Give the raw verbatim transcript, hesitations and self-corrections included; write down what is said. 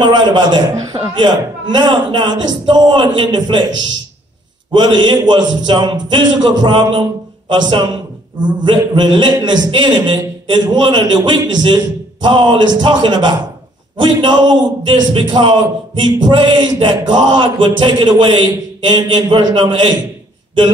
I right about that? Yeah. Now, now this thorn in the flesh, whether it was some physical problem or some re- relentless enemy, is one of the weaknesses Paul is talking about. We know this because he prays that God would take it away in, in verse number eight. The